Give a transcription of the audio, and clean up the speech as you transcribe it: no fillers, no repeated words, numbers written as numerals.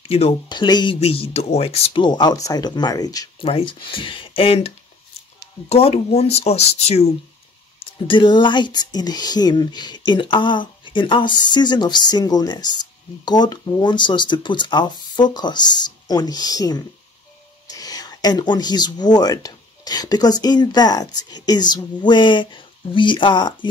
play with or explore outside of marriage, right? And God wants us to delight in Him in our season of singleness. God wants us to put our focus on Him and on His word, because in that is where we are.